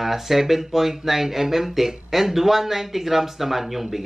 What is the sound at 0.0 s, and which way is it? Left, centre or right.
Speech, centre.